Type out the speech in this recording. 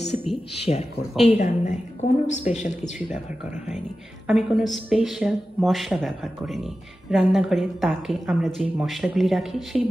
Recipe share করব। এই রান্নায় কোনো স্পেশাল কিছুই ব্যবহার করা হয়নি। আমি কোনো স্পেশাল মশলা ব্যবহার করিনি। রান্নাঘরে তাকে আমরা যে মশলাগুলি রাখি সেই